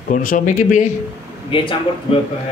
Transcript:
Gonsomi iki piye? Nggih, campur dua bahan.